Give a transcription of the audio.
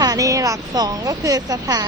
ถานีหลักสองก็คือสถา